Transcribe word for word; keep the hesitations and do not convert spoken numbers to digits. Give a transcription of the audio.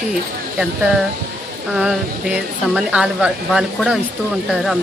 ఎంత సంబంధ వాళ్ళు వాళ్ళకి కూడా ఇస్తూ ఉంటారు.